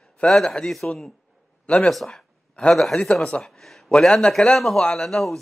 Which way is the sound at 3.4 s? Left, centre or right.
Centre.